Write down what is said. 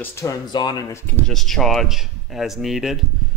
Just turns on and it can just charge as needed.